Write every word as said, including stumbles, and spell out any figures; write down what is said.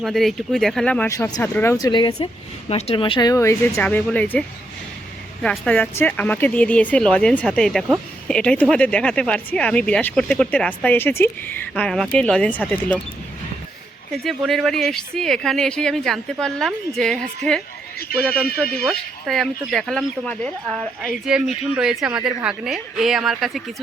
তোমাদের এইটুকুই দেখালাম। আর সব ছাত্ররাও চলে গেছে, মাস্টার মশাইও এই যে যাবে বলে এই যে রাস্তা যাচ্ছে। আমাকে দিয়ে দিয়েছে লজেন্স হাতে, এই দেখো, এটাই তোমাদের দেখাতে পারছি। আমি বিরাজ করতে করতে রাস্তায় এসেছি আর আমাকে লজেন্স হাতে দিল। এই যে বোনের বাড়ি এসেছি, এখানে এসেই আমি জানতে পারলাম যে আজকে প্রজাতন্ত্র দিবস, তাই আমি তো দেখালাম তোমাদের। আর এই যে মিঠুন রয়েছে আমাদের ভাগ্নে, এ আমার কাছে কিছু।